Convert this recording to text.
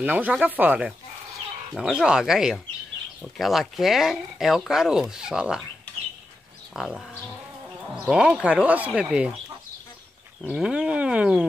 Não joga fora. Não joga aí, ó. O que ela quer é o caroço, ó lá. Ó lá. Bom o caroço, bebê?